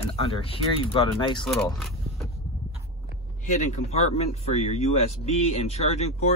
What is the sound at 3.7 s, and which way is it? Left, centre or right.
Speech, centre.